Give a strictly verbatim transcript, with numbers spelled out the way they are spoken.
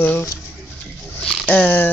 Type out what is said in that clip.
Uh.